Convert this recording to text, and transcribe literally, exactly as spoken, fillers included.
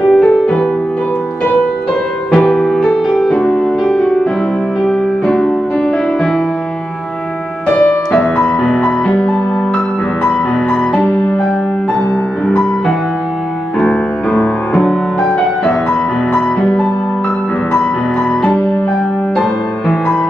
(no speech)